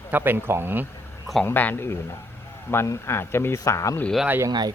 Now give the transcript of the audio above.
ถ้าเป็นของแบรนด์อื่น มันอาจจะมี 3 หรืออะไรยังไง